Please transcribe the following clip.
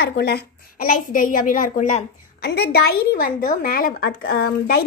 இருக்கும்ல, LIC diary அப்படிலாம் இருக்கும்ல, அந்த டைரி வந்து மேலே டைரி.